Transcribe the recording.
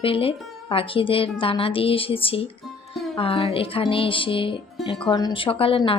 পেলে পাখিদের দানা দিয়ে এসেছি। আর এখানে এসে এখন সকালে।